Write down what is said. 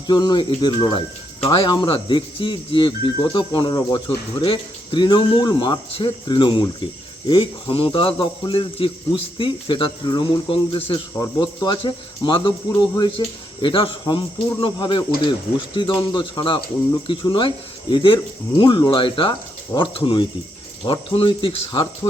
জন্য এদের লড়াই। তাই আমরা দেখছি যে বিগত 15 বছর ধরে তৃণমূল মারছে তৃণমূলকে। এই ক্ষমতা দখলের যে কুস্তি, সেটা তৃণমূল কংগ্রেসের সর্বত্র আছে, মাধবপুরও হয়েছে। এটা সম্পূর্ণভাবে ওদের গোষ্ঠীদ্বন্দ্ব ছাড়া অন্য কিছু নয়। এদের মূল লড়াইটা অর্থনৈতিক স্বার্থ।